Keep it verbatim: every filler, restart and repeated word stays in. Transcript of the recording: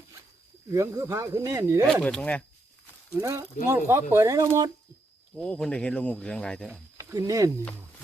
เหลืองคือพระคือเน่นนี่เด้อ เปิดตรงนี้ นะหมดขอเปิดให้แล้วหมด โอ้เพิ่นได้เห็นละงูเหลืองหลายเด้อ คือเน่นนี่